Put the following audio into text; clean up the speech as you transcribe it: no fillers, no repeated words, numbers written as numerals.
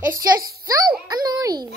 It's just so annoying.